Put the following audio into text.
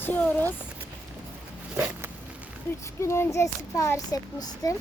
Açıyoruz. 3 gün önce sipariş etmiştim.